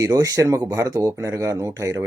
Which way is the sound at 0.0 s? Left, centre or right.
Right.